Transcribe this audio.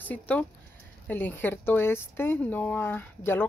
El injerto este no ya lo